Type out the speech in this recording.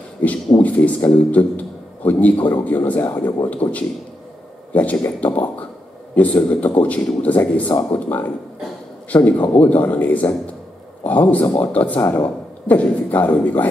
És úgy fészkelődött, hogy nyikorogjon az elhanyagolt kocsi. Recsegett a bak, nyöszörgött a kocsirúd, az egész alkotmány. Sanyika oldalra nézett, a hangzavar dacára Dessewffy Károly még a